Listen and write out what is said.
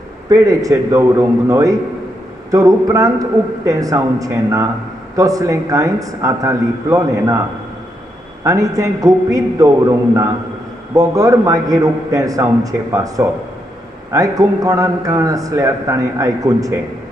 पेडेचेर दवरूंक न्हय, तर उपरांत उक्तें जावचें ना तसलें कांयच आतां लिपलोलें ना आनी तें गुपीत दवरूंक ना, बगर मागीर उक्तें जावचें पासत. आयकूंक कोणान कान आसल्यार ताणें आयकुचें.